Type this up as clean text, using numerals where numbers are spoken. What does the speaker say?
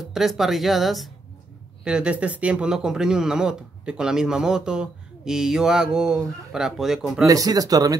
Tres parrilladas, pero desde ese tiempo no compré ni una moto. Estoy con la misma moto y yo hago para poder comprar. ¿Necesitas tu herramienta?